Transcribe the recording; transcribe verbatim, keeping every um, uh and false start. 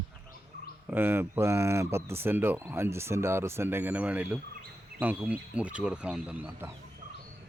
ഏഹ് പ- പത്ത് സെൻറ്റോ അഞ്ച് സെൻറ്റോ ആറ് സെൻറ്റോ എങ്ങനെ വേണേലും നമുക്ക് മുറിച്ച് കൊടുക്കാവുന്നതാണ് കേട്ടോ.